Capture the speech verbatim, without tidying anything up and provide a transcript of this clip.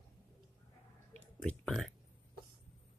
With my.